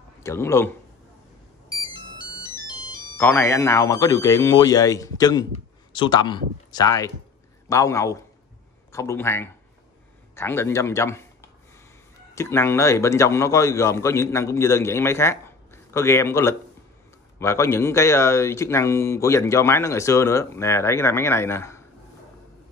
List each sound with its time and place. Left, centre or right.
0.2 s speech: centre
1.7 s ringtone: centre
2.9 s speech: centre